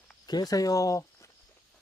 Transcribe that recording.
계세요?